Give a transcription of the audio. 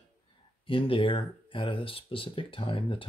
in there at a specific time, the